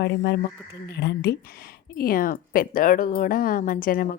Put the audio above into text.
పడి మరి మొక్కుతున్నాడండి. పెద్దోడు కూడా మంచిగానే.